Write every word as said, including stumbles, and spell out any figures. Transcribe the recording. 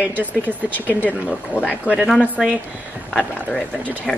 Just because the chicken didn't look all that good, and honestly, I'd rather it vegetarian.